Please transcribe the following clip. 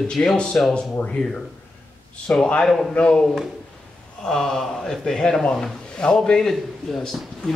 The jail cells were here. So I don't know if they had them on elevated, you